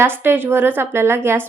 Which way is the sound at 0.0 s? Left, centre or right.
Right.